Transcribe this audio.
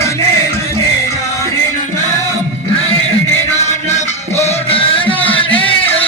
நானே நன்னா நானே நன்னா ஓ நானே.